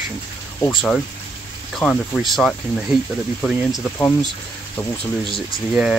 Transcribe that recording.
Also, kind of recycling the heat that it'll be putting into the ponds. The water loses it to the air.